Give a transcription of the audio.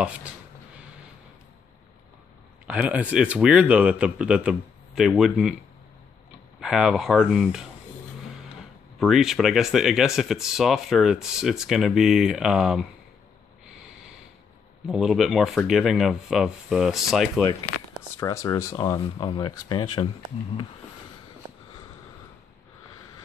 I don't, it's weird though that they wouldn't have a hardened breech, but I guess if it's softer, it's going to be a little bit more forgiving of the cyclic stressors on the expansion. Mm-hmm.